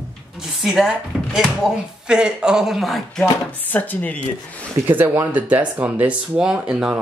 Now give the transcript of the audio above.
You see that? It won't fit. Oh my god, I'm such an idiot. Because I wanted the desk on this wall and not